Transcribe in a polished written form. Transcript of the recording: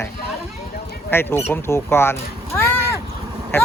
ให้ถูกผมถูกก่อน